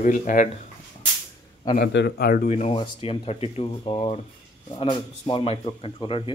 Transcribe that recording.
We'll add another Arduino STM32 or another small microcontroller here.